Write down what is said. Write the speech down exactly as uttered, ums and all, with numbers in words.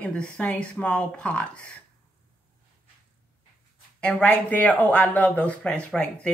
In the same small pots. And right there, oh, I love those plants right there.